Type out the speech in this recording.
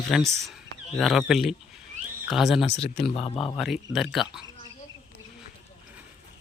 Friends, ఇది అరవపల్లి ఖాజా నసరుద్దీన్ బాబా వారి దర్గా.